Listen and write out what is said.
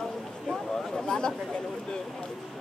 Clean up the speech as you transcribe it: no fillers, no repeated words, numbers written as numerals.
Da waren noch gar keine Hunde.